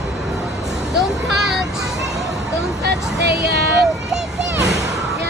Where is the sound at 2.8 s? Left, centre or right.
Right.